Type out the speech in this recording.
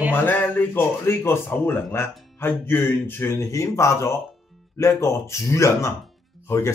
同埋咧，呢個守護靈咧係完全顯化咗呢一個主人啊，佢嘅。